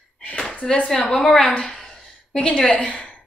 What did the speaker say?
So this round, one more round. We can do it.